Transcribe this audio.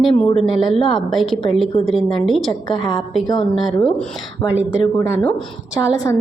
3 నెలల్లో ఆ అబ్బాయికి పెళ్లి కుదిరిందండి. చక్కగా హ్యాపీగా ఉన్నారు వాళ్ళిద్దరు కూడాను. చాలా.